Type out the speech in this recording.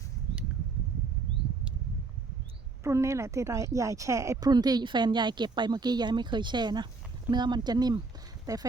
พรุนนี่แหละที่ยายแช่ไอ้พรุนที่แฟนยายเก็บไปเมื่อกี้ยายไม่เคยแช่นะเนื้อมันจะนิ่มแต่แฟ